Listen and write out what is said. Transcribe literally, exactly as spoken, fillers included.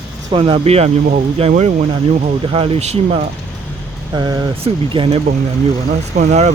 စပွန်ဆာပေးတာမျိုးမဟုတ်ဘူးပြိုင်ပွဲတွေဝင်တာမျိုးမဟုတ်ဘူးတခါလေရှိမှအဲစုပြီးပြိုင်တဲ့ပုံစံမျိုးပေါ့နော်စပွန်ဆာတော့။